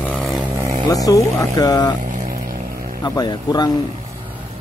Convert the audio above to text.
Lesu, agak apa ya, kurang.